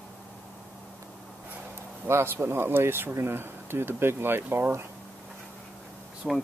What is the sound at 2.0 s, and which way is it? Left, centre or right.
Speech, right.